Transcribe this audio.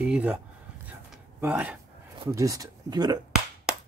Either. But we'll just give it a